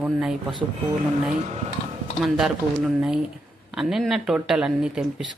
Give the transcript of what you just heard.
ఉన్నాయి, పసుపు పువ్వులు ఉన్నాయి, మందార పువ్వులు ఉన్నాయి, అన్నీ టోటల్ అన్నీ తెంపేసుకున్నాను.